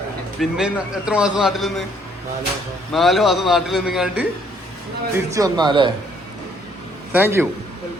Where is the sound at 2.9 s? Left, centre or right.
Centre.